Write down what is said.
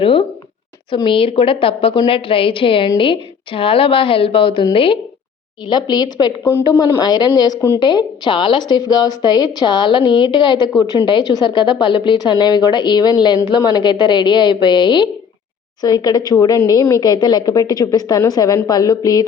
So మీరు కూడా తప్పకుండా ట్రై చేయండి, చాలా బాగా హెల్ప్ అవుతుంది. ఇలా ప్లీట్స్ పెట్టుకుంటూ మనం ఐరన్ చేసుకుంటే చాలా స్టిఫ్గా వస్తాయి, చాలా నీట్గా అయితే కూర్చుంటాయి. చూసారు కదా, పళ్ళు ప్లీట్స్ అనేవి కూడా ఈవెన్ లెంత్లో మనకైతే రెడీ అయిపోయాయి. సో ఇక్కడ చూడండి, మీకైతే లెక్క పెట్టి చూపిస్తాను. 7 పళ్ళు ప్లీట్స్.